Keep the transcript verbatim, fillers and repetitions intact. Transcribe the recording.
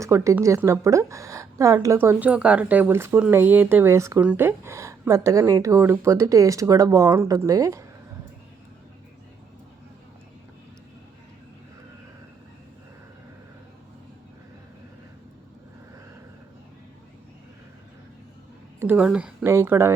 కొట్టించేసినప్పుడు దాంట్లో కొంచెం ఒక అర టేబుల్ స్పూన్ నెయ్యి అయితే వేసుకుంటే మెత్తగా నీట్గా ఉడికిపోతే టేస్ట్ కూడా బాగుంటుంది. ఇదిగోండి నెయ్యి కూడా.